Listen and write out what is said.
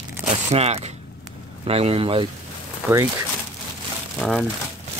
A snack when I want my break.